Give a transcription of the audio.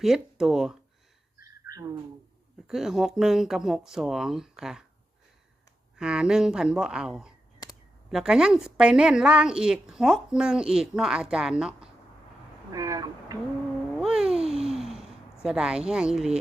ผิดตัว อืม คือ61กับ62ค่ะ51พันบ่เอา แล้วก็ยังไปเน้นล่างอีก61อีกเนาะอาจารย์เนาะ แม่น โอ้ยเสียดายแห้งอีหลี